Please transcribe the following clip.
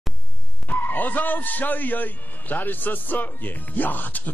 어서 오십시오. 잘 있었어? 예. 야, 저도.